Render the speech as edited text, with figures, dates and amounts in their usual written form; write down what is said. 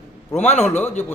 প্রমাণ হলো যে।